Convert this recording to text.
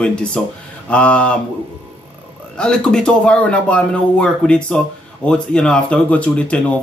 20. So a little bit over run a ball, I work with it. So you know, after we go through the 10 over.